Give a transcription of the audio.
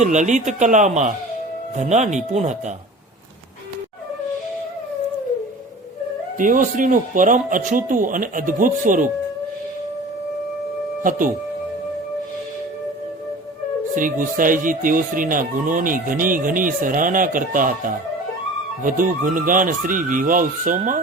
લલિત કલામાં ઘણા નિપુણ હતા. તેઓ શ્રીનું પરમ અછૂતું અને અદ્ભુત સ્વરૂપ હતું. શ્રી ગુસાઈજી તેઓ શ્રીના ગુણોની ઘણી ઘણી સરાહના કરતા હતા. વધુ ગુણગાન શ્રી વિવાહ ઉત્સવમાં.